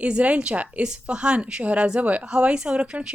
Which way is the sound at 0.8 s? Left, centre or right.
Centre.